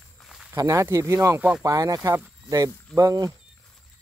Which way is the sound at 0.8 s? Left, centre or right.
Right.